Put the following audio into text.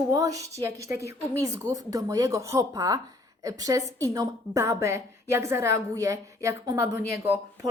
Czułości, jakichś takich umizgów do mojego chopa przez inną babę, jak zareaguje, jak ona do niego.